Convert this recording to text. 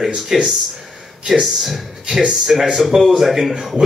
Kiss, kiss, kiss, and I suppose I can.